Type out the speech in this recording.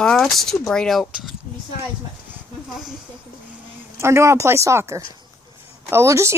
It's too bright out. Besides, my hockey stick is in there. Or do you want to play soccer? Oh, we'll just